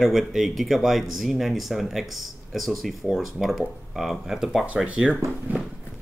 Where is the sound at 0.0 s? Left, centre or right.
Centre.